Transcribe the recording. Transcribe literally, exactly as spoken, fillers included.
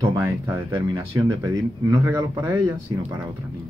Toma esta determinación de pedir no regalos para ella, sino para otros niños.